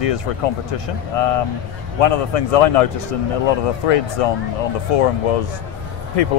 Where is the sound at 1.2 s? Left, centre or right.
Left.